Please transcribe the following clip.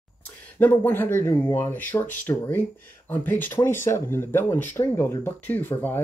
Number 101, a short story on page 27 in the Bell and Stringbuilder Book 2 for